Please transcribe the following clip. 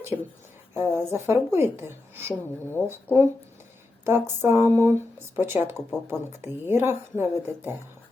Потім зафарбуєте шумовку так само. Спочатку по пунктирах наведете.